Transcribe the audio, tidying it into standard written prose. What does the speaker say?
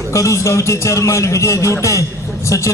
कडूस गावचे चेअरमन विजय दिवटे, सचिन.